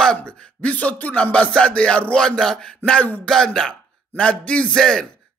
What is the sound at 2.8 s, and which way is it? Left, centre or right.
Speech, left.